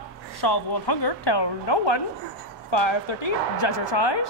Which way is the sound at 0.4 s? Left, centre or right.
Left.